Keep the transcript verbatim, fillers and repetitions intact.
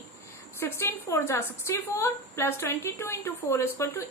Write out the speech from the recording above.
Sixteen four जा sixty four plus twenty two into four is equal to.